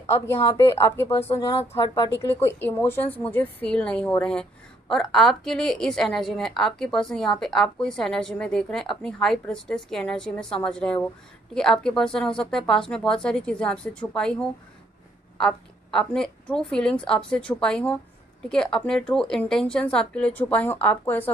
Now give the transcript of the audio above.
अब यहाँ पे आपके पर्सन जो है ना थर्ड पार्टी के लिए कोई इमोशंस मुझे फील नहीं हो रहे हैं, और आपके लिए इस एनर्जी में आपके पर्सन यहाँ पे आपको इस एनर्जी में देख रहे हैं, अपनी हाई प्रिस्टेस की एनर्जी में समझ रहे हैं वो, ठीक है। आपके पर्सन हो सकता है पास्ट में बहुत सारी चीज़ें आपसे छुपाई हों, आपने ट्रू फीलिंग्स आपसे छुपाई हों, ठीक है, अपने ट्रू इंटेंशंस आपके लिए छुपाई हों, आपको ऐसा।